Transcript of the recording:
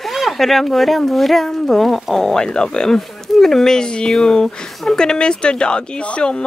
Rambo, Rambo, Rambo. Oh, I love him. I'm gonna miss you. I'm gonna miss the doggy so much.